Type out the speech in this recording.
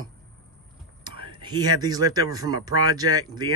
He had these left over from a project. The